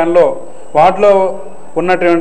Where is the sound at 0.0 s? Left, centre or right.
Centre.